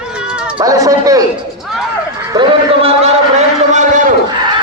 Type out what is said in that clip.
బలిశెట్టి ప్రవీణ్ కుమార్ గారు, ప్రేమ్ కుమార్ గారు.